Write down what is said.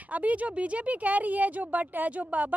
अभी जो बीजेपी कह रही है, जो।